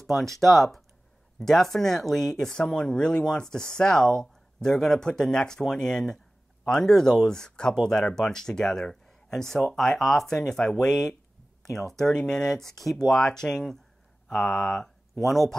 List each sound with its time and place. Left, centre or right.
0.0 s speech: centre
15.1 s speech: centre